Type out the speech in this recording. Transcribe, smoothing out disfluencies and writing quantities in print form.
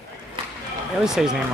I always say his name wrong.